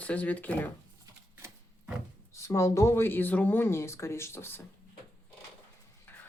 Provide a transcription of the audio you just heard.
Це звідкіля? З Молдови і з Румунії, скоріш за все.